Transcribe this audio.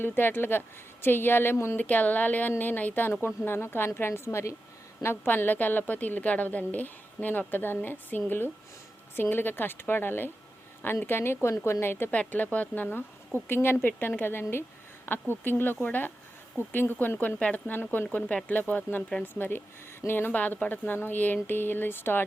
తెలివితేటలుగా చెయ్యాలి, ముందుకెళ్ళాలి అని నేనైతే అనుకుంటున్నాను. కానీ ఫ్రెండ్స్, మరి నాకు పనిలోకి వెళ్ళకపోతే ఇల్లు గడవదండి. నేను ఒక్కదాన్నే సింగిల్గా కష్టపడాలి. అందుకని కొన్ని కొన్ని అయితే పెట్టలేకపోతున్నాను. కుకింగ్ అని పెట్టాను కదండి, ఆ కుకింగ్లో కూడా కుకింగ్ కొన్ని కొన్ని పెడుతున్నాను, కొన్ని కొన్ని పెట్టలేకపోతున్నాను ఫ్రెండ్స్. మరి నేను బాధపడుతున్నాను, ఏంటి ఇలా స్టార్ట్.